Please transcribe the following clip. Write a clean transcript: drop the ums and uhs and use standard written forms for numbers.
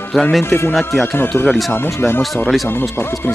Realmente fue una actividad que nosotros realizamos, la hemos estado realizando en los parques principales.